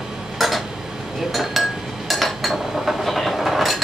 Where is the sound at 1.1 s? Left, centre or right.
Centre.